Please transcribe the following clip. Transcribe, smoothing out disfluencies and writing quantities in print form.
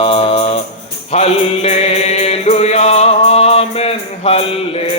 Hallelujah, amen.